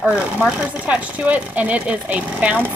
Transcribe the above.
or markers attached to it, and it is a bouncy.